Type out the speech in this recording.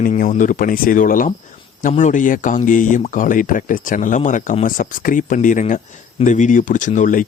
நீங்கள் வந்து விற்பனை செய்து கொள்ளலாம். நம்மளுடைய காங்கேயம் காலை டிராக்டர் சேனலை மறக்காமல் சப்ஸ்கிரைப் பண்ணிடுங்க. இந்த வீடியோ பிடிச்சிருந்தோ லைக்.